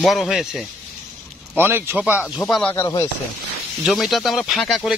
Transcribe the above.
বড় হয়েছে, অনেক ঝোপালো আকার হয়েছে। জমিটাতে আমরা ফাঁকা করে।